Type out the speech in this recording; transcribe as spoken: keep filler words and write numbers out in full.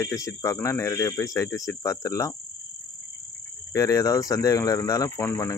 Side visit பார்க்கணுன்னா நேரடியாக போய் சைட் விசிட் பார்த்துடலாம். வேறு ஏதாவது சந்தேகங்கள் இருந்தாலும் ஃபோன் பண்ணுங்கள்.